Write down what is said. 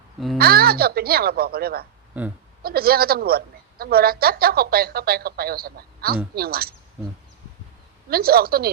อืม อ้าวเจ้าเป็นแห้งเราบอกกันเลยว่า อืม มันไปเสียงกับตำรวจแหมตำรวจว่าจับจับเข้าไปเข้าไปเข้าไปว่าซั่นว่าเอ้ายังว่า อืม มันสิออกตัวนี้